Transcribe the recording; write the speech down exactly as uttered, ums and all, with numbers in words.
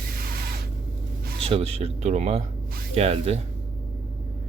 Çalışır duruma geldi.